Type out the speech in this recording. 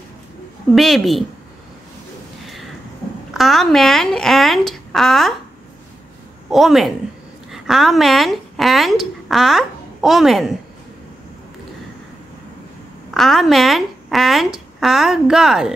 baby. A man and a woman. A man and a woman. A man and a girl.